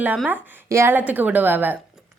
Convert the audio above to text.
இல்லாமல் ஏலத்துக்கு விடுவாவ.